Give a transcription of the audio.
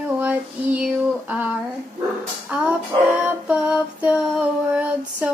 What you are, up above the world, so.